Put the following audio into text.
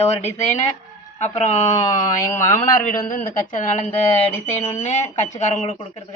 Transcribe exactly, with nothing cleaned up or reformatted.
ஒரு டிசைனு. அப்புறம் எங்கள் மாமனார் வீடு வந்து இந்த கட்சி, அதனால் இந்த டிசைன் ஒன்று கட்சிக்காரங்களுக்கு கொடுக்கறதுக்கு.